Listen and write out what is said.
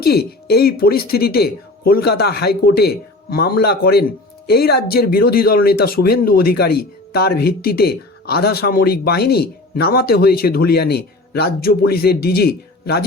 কি এই পরিস্থিতিতে কলকাতা হাইকোর্টে মামলা করেন এই রাজ্যের বিরোধী দলনেতা শুভেন্দু অধিকারী। তার ভিত্তিতে আধা সামরিক বাহিনী নামাতে হয়েছে ধুলিয়ানে। রাজ্য পুলিশের ডিজি।